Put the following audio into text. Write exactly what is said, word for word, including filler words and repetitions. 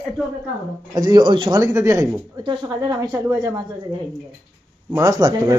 একটু অপেক্ষা করো। আচ্ছা, ওই সকালে কিতা দিয়ে খাইমু? ওই তো সকালে রামাই চালু হয়ে যায়, মাছ দিয়ে খাই। মাছ লাগতো না।